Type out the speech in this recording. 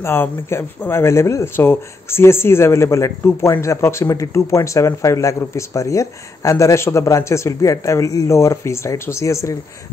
Available. So CSE is available at approximately 2.75 lakh rupees per year, and the rest of the branches will be at a lower fees, right? So CSE